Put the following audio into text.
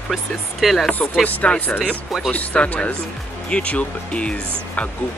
Process. Tell us So for step by step, what should someone do? YouTube is a Google.